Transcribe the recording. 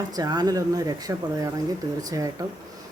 ചാനലൊന്ന് രക്ഷപ്പെടുകയാണെങ്കിൽ തീർച്ചയായിട്ടും.